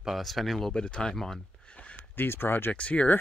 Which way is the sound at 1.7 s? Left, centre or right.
Centre.